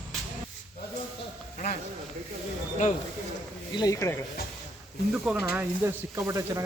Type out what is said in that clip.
ಅಣ್ಣ, ಇಲ್ಲ, ಈ ಕಡೆ, ಈ ಕಡೆ ಹಿಂದಕ್ಕೆ ಹೋಗೋಣ. ಹಿಂದೆ ಸಿಕ್ಕಾಪಟ್ಟೆ ಚೆನ್ನಾಗಿ.